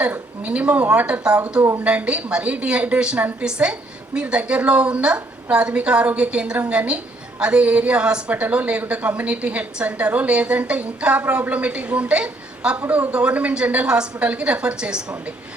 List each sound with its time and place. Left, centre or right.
0.0 s a woman's voice: right